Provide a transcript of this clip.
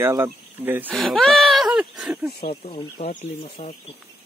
Alat guys, jangan lupa. 1451.